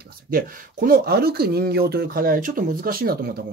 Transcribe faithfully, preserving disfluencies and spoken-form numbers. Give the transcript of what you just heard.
で、この歩く人形という課題、ちょっと難しいなと思った。